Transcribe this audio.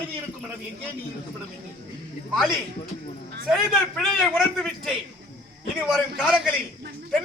இருக்கும் இடம் எங்கே? நீ இருக்கும் இடம் எங்கே? மாலி, செய்த பிழையை உணர்ந்து விட்டேன். இனி வரும் காலங்களில்.